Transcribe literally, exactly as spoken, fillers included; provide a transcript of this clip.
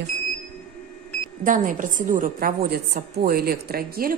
Данные процедуры проводятся по электрогелю.